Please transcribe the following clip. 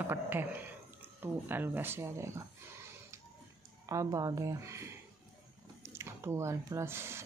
इकट्ठे 2l वैसे आ जाएगा। अब आ गया 2l plus.